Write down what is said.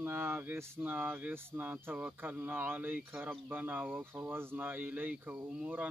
أغثنا أغثنا، توکلنا عليك ربنا وفوضنا إليك أمورنا.